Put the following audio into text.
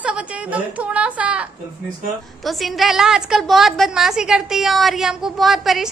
सा बच्चा एकदम थोड़ा सा। चल फिनिश कर। तो सिंड्रेला आजकल बहुत बदमाशी करती है और ये हमको बहुत परेशान।